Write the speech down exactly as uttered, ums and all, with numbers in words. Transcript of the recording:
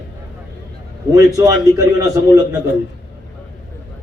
હું એકસો આઠ દીકરીઓના સમૂહ લગ્ન કરું છું.